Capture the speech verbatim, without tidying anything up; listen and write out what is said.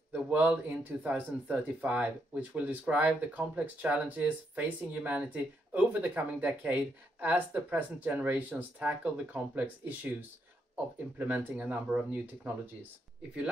The World in two thousand thirty-five, which will describe the complex challenges facing humanity over the coming decade as the present generations tackle the complex issues of implementing a number of new technologies. If you